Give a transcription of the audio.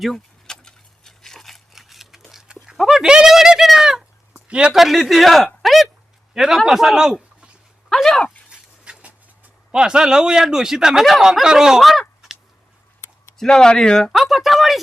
જો. હવે બે લેવાની હતી ને. એક જ લીધી હે. અરે. એ તો પાછા લઉં. હાલ્યો. પાછા લઉં યાર ડોશી, તમે તો કામ કરો. કેટલા વારી હે? આ 50 વાળી.